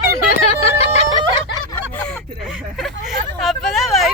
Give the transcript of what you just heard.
அப்பதான்.